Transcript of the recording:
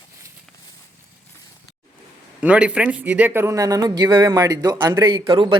ನೋಡಿ ಫ್ರೆಂಡ್ಸ್, ಇದೇ ಕರುನ ನಾನು ಗಿವ್ ಅವೇ ಮಾಡಿದ್ದು. ಅಂದರೆ ಈ ಕರು.